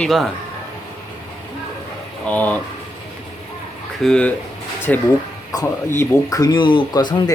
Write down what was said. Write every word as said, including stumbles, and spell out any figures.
가 어, 그 제 목, 이 목 근육과 성대.